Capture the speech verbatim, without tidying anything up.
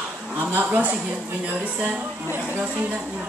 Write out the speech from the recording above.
I'm not rushing him. You notice that? I'm not rushing that.